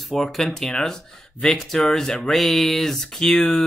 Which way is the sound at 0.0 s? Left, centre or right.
Centre.